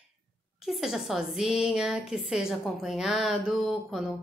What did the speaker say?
Que seja sozinha, que seja acompanhado, quando